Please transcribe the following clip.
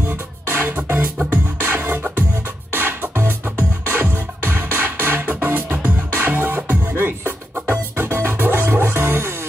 Nice.